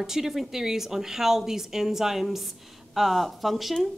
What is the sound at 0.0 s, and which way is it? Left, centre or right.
A woman's voice, centre.